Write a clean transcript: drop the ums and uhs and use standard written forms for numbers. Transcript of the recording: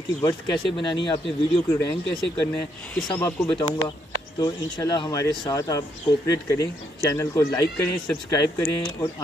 की वर्थ कैसे बनानी है, आपने वीडियो को रैंक कैसे करना है, ये सब आपको बताऊंगा। तो इंशाल्लाह हमारे साथ आप कोऑपरेट करें, चैनल को लाइक करें, सब्सक्राइब करें और।